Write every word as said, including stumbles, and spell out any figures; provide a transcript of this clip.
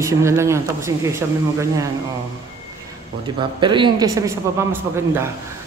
Mo na lang yan. Tapos yung kisame mo ganyan. Oh. O, diba? Pero yung kisame sa baba, mas maganda.